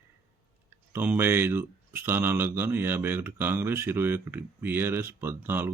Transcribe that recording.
95 స్థానాలకు గాను 51 కాంగ్రెస్, 21 బీఆర్ఎస్, 14.